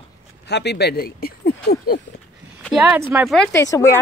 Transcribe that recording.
Happy birthday. Yeah, it's my birthday, so we are.